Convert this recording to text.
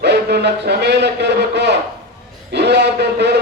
ರೈತರನ್ನ ಕ್ಷಮೆಯನ್ನ ಕೇಳಬೇಕು. ಇಲ್ಲ ಅಂತ.